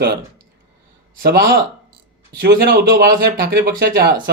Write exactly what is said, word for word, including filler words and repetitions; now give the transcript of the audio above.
तर सभा शिवसेना उद्धव बाळासाहेब ठाकरे पक्षाच्या.